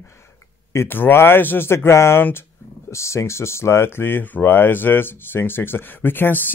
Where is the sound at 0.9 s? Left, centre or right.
Left.